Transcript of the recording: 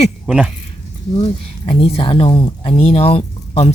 คุณนะ อันนี้สาวนง อันนี้น้องออม